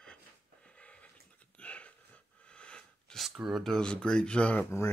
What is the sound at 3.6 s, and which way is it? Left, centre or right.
Speech, centre.